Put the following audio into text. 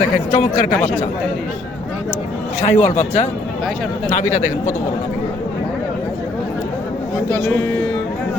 দেখেন চমৎকার একটা বাচ্চা, শাহিওয়াল বাচ্চা। নাভিটা দেখেন কত বড় নাভি।